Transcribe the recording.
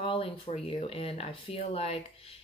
Falling for you. And I feel like